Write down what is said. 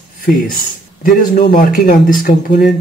face. There is no marking on this component.